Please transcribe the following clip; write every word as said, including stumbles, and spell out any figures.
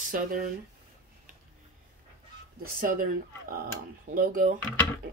Southern, the Southern um, logo.